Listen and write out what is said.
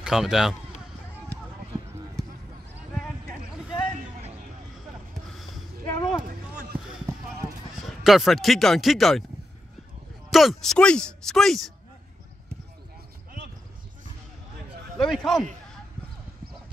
Calm it down. Go, Fred. Keep going, keep going. Go, squeeze, squeeze. Louis, come.